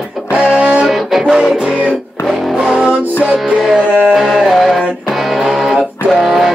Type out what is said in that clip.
Am way too late once again. I've done.